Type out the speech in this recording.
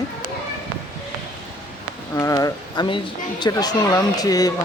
আর আমি যেটা শুনলাম যে।